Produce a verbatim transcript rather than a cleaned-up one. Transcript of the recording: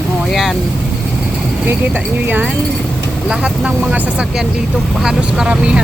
Oh, ayan. Kikita nyo yan. Lahat ng mga sasakyan dito, halos karamihan.